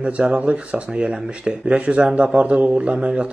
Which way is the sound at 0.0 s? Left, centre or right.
Right.